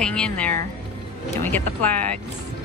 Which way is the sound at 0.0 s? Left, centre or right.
Centre.